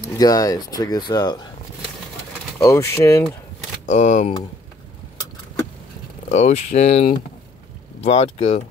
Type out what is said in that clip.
Guys, check this out. Ocean vodka.